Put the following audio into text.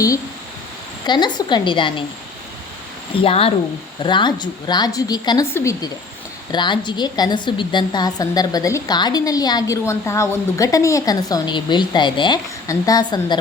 ಕನಸು ಕಂಡಿದ್ದಾನೆ. ಯಾರು? ರಾಜು. ರಾಜುಗೆ ಕನಸು ಬಿದ್ದಿದೆ. ರಾಜುಗೆ ಕನಸು ಬಿದ್ದಂತಹ ಸಂದರ್ಭದಲ್ಲಿ ಕಾಡಿನಲ್ಲಿ ಆಗಿರುವಂತಹ ಒಂದು ಘಟನೆಯ ಕನಸು ಅವನಿಗೆ ಬೀಳ್ತಾ ಇದೆ. ಅಂತಹ ಸಂದರ್ಭ.